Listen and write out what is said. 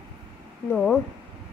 No.